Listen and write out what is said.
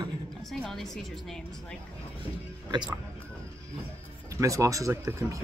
I'm saying all these teachers' names, like. It's fine. Miss Walsh is like the computer.